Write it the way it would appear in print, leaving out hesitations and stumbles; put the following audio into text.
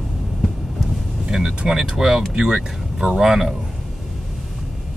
In the 2012 Buick Verano.